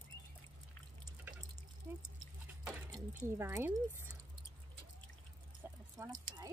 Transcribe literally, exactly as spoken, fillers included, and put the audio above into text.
Okay. And pea vines. Set this one aside.